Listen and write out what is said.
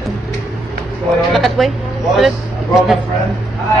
Lakad, boy. Boss, I brought my friend.